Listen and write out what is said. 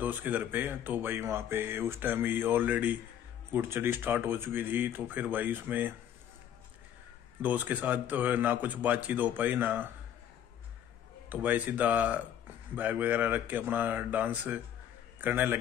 दोस्त के घर पे, तो भाई वहाँ पे उस टाइम ही ऑलरेडी घुड़चढ़ी स्टार्ट हो चुकी थी। तो फिर भाई उसमें दोस्त के साथ ना कुछ बातचीत हो पाई ना, तो भाई सीधा बैग वगैरह रख के अपना डांस करने लगे।